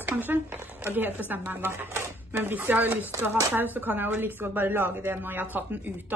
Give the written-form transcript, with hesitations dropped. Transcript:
Kanskje. Jeg har ikke helt bestemt meg ennå. Men hvis jeg har lyst til å ha saus, så kan jeg jo like så godt bare lage det når jeg har tatt den ut.